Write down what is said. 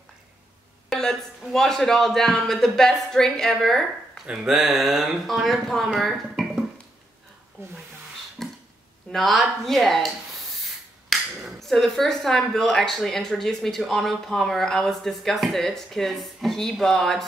Let's wash it all down with the best drink ever. And then Arnold Palmer. Oh my gosh. Not yet. So the first time Bill actually introduced me to Arnold Palmer, I was disgusted because he bought